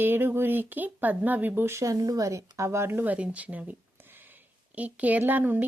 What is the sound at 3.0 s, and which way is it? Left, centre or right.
Speech, right.